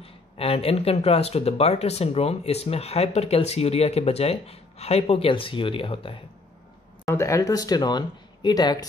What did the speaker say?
And in contrast to the Bartter syndrome, इसमें हाइपरकैल्सियूरिया के बजाय हाइपोकैल्सियूरिया होता है। Now the aldosterone, it acts